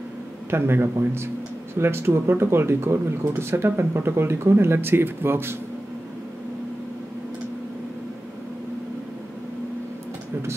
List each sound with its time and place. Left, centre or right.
0.5 s speech: right